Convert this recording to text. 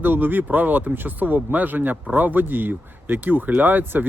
Нові правила тимчасового обмеження прав водіїв, які ухиляються від.